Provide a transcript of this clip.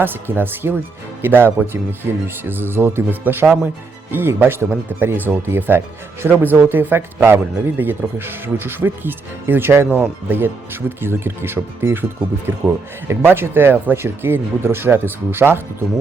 Який нас хілить, кидаю потім хілюсь з золотими сплешами. І, як бачите, у мене тепер є золотий ефект. Що робить золотий ефект? Правильно, він дає трохи швидшу швидкість і, звичайно, дає швидкість до кірки, щоб ти швидко бив кіркою. Як бачите, Флетчер Кейн буде розширяти свою шахту, тому.